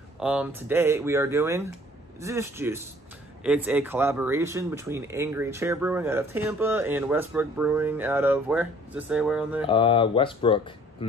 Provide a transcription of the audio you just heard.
Today we are doing Zeus Juice. It's a collaboration between Angry Chair Brewing out of Tampa and Westbrook Brewing out of where? Does it say where on there? Westbrook.